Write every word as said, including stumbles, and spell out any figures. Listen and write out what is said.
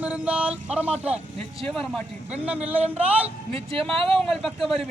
இருந்தால் வரமாட்டேன். நிச்சயம் வரமாட்டேன். பின்னம் இல்லை என்றால் நிச்சயமாக உங்கள் பக்கம் வருவேன்.